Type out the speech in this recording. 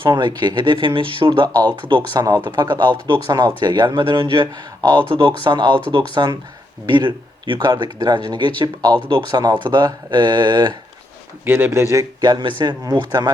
Sonraki hedefimiz şurada 6.96. Fakat 6.96'ya gelmeden önce 6.90, 6.91 yukarıdaki direncini geçip 6.96'da gelebilecek, gelmesi muhtemel.